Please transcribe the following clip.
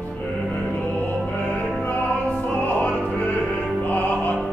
Credo per gran sorte.